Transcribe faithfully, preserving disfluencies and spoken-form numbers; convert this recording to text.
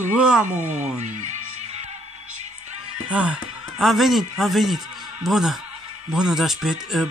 Ramon. Ah, am venit, am venit. Bună, bună, dragi prieteni.